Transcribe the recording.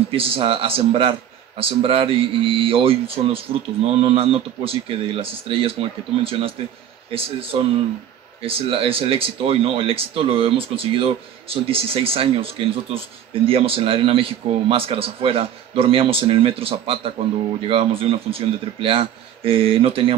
Empieces a sembrar, a sembrar y hoy son los frutos, ¿no? No te puedo decir que de las estrellas como el que tú mencionaste es el éxito hoy, ¿no? El éxito lo hemos conseguido, son 16 años que nosotros vendíamos en la Arena México máscaras afuera, dormíamos en el Metro Zapata cuando llegábamos de una función de AAA, no teníamos